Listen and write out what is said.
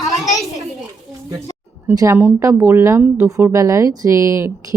যেমনটা বললাম দুপুরবেলায় যে।